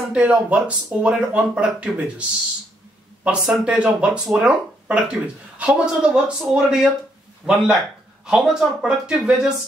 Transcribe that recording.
Percentage of works overhead on productive wages. Percentage of works overhead on productive wages. How much are the works overhead here? 1 lakh. How much are productive wages?